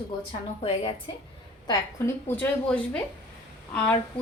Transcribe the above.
গোছানো হয়ে গেছে, তো এক্ষুনি পুজোয় বসবে। আর।